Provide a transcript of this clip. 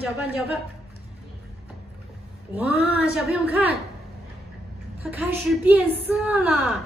搅拌搅拌。哇，小朋友看，它开始变色了。